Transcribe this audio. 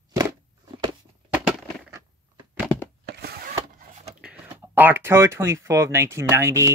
October 24th, 1990.